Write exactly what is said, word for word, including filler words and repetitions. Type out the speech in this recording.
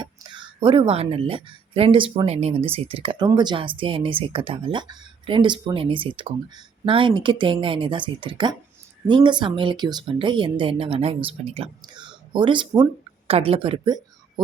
ஒரு வாணலில் ரெண்டு ஸ்பூன் எண்ணெய் வந்து சேர்த்துருக்கேன். ரொம்ப ஜாஸ்தியாக எண்ணெய் சேர்க்க தேவையில்ல, ரெண்டு ஸ்பூன் எண்ணெய் சேர்த்துக்கோங்க. நான் இன்றைக்கி தேங்காய் எண்ணெய் தான் சேர்த்துருக்கேன். நீங்கள் சமையலுக்கு யூஸ் பண்ணுற எந்த எண்ணெய் வேணால் யூஸ் பண்ணிக்கலாம். ஒரு ஸ்பூன் கடலைப்பருப்பு.